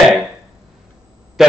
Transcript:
De.